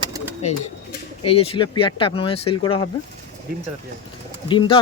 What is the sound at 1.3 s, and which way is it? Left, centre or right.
Speech, left.